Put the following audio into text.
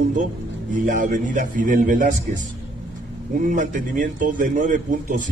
Y la avenida Fidel Velázquez. Un mantenimiento de 9.5.